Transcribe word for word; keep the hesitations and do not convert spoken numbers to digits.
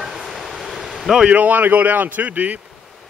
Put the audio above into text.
No, you don't want to go down too deep.